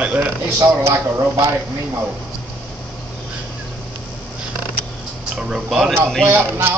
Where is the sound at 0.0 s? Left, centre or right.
Centre.